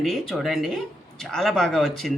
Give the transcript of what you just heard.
చూడండి, చాలా బాగా వచ్చింది.